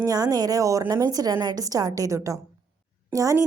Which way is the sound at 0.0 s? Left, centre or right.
Right.